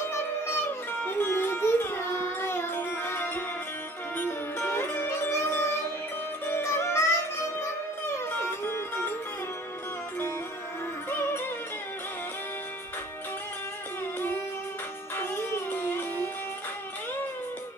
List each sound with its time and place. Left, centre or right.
1.0 s music: left
8.6 s music: left
11.1 s music: left
15.1 s music: left